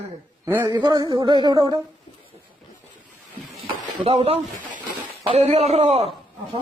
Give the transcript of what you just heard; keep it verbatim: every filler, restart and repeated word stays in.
হ্যাঁ, ই করো, উঠো, উঠো, উঠো, উঠো, উঠো, উঠো। আরে এদিকে লক্ষ্য রাখো।